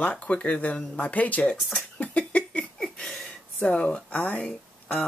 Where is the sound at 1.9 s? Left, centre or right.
Left.